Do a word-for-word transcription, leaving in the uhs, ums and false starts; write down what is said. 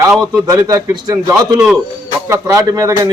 యావత్తు దళిత క్రిస్టియన్ జాతులు ఒక్క త్రాటి మీదగా.